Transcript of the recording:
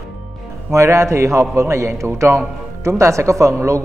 Ngoài ra thì hộp vẫn là dạng trụ tròn. Chúng ta sẽ có phần logo.